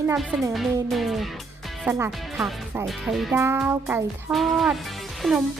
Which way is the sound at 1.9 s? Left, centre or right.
Right.